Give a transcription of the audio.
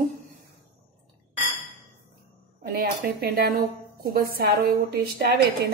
અને આપણે પેંડાનો ખૂબ જ સારો એવો ટેસ્ટ આવે તેના.